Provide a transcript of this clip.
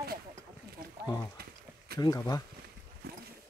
같은 봄과야. 그런가 봐.